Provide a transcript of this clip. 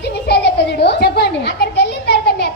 విషయాలు చెప్తా చూడు. చెప్పండి. అక్కడికి వెళ్ళిన తర్వాత మీ.